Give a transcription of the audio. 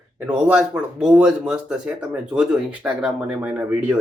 એનો અવાજ પણ બહુ જ મસ્ત છે. તમે જોજો ઇન્સ્ટાગ્રામ અને એમાં એના વિડીયો.